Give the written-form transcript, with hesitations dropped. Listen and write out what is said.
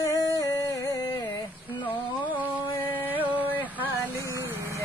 নৈ ঐ শালি।